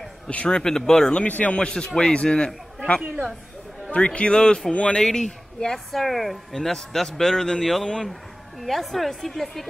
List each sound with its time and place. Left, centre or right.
0.3 s speech: left
1.2 s a man's voice: left
1.6 s speech: centre
3.9 s speech: left
5.0 s speech: centre
5.9 s a man's voice: centre